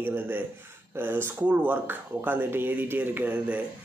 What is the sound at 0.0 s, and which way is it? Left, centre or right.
Speech, right.